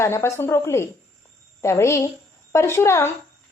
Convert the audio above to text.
जाण्यापासून रोखले. त्यावेळी परशुराम.